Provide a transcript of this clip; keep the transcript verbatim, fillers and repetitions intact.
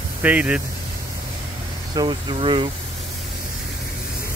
Faded. So is the roof.